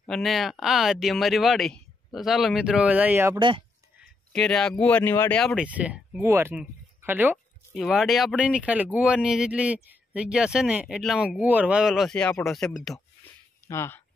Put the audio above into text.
અને આ હતી અમારી વાડી. તો ચાલો મિત્રો, હવે જઈએ આપણે ઘરે. આ ગુવારની વાડી આપણી જ છે, ગુવારની ખાલી હો, એ વાડી આપણી નહીં, ખાલી ગુવારની જેટલી જગ્યા છે ને એટલામાં ગુવાર વાવેલો છે, આપણો છે બધો. હા.